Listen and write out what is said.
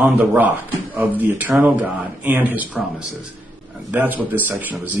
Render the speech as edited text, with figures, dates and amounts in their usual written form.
On the rock of the eternal God and his promises. That's what this section of Ezekiel